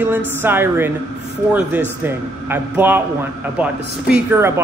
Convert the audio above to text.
Ambulance siren for this thing. I bought one. I bought the speaker, I bought